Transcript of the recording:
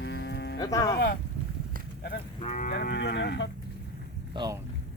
এটা।